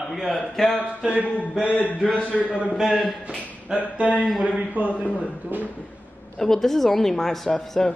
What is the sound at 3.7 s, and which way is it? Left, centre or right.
Speech, centre.